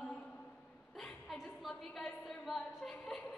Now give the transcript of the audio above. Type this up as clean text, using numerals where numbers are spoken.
I just love you guys so much.